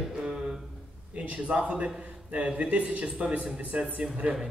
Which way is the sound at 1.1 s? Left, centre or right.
Right.